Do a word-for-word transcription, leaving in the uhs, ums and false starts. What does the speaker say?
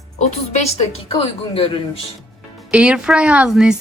otuz beş dakika uygun görülmüş. Airfry haznesi.